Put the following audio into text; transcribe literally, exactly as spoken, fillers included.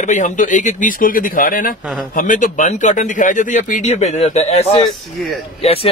भाई हम तो एक एक पीस खोल के दिखा रहे हैं ना, हाँ, हमें तो बंद कार्टन दिखाया जाता है या P D F भेजा जाता है। ऐसे बस ये है। ऐसे।